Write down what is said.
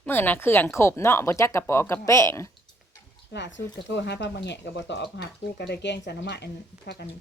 มื้อน่ะเครื่องครบเนาะ บ่จักกระป๋อกระแป้ง ล่าสุดก็โทรหาผักมะแงะก็บ่ตอบ หากกูก็ได้แกงใส่หน่อไม้อันผักอัน